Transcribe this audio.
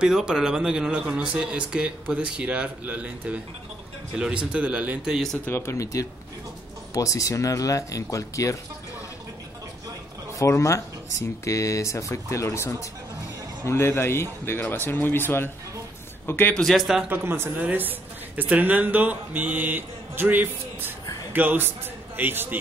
Para la banda que no la conoce, es que puedes girar la lente, ve, el horizonte de la lente, y esto te va a permitir posicionarla en cualquier forma sin que se afecte el horizonte. Un LED ahí de grabación muy visual. Ok, pues ya está, Paco Manzanares estrenando mi Drift Ghost HD.